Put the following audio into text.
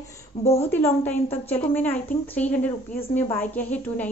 बहुत ही long time तक चले। मैंने I think 300 rupees में बाय किया है, 2।